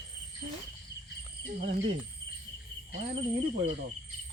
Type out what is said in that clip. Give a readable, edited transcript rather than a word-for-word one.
അവനെന്തേ? അവനെ നീന്തി പോയി കേട്ടോ.